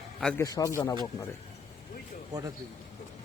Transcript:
আজকে সব জানাবো আপনাদের। কটার দিকে?